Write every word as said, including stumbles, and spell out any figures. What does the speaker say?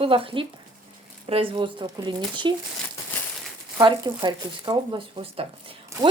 Купила хліб производства Кулиничі, Харків, Харківська область, ось так.